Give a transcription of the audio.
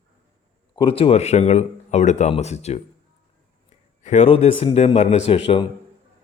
കുറച്ച് വർഷങ്ങൾ അവിടെ താമസിച്ചു. ഹെറോദേസിന്റെ മരണശേഷം.